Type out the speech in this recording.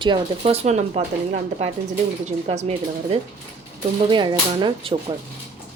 வருது. First one நம்ம பார்த்தோம் இல்லைங்களா, அந்த பேட்டர்ன்ஸ்லேயே உங்களுக்கு ஜிம்காஸுமே இதில் வருது. ரொம்பவே அழகான சோக்கர்.